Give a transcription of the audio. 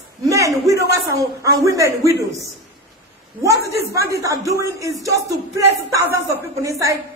Men widowers and women widows. What these bandits are doing is just to place thousands of people inside.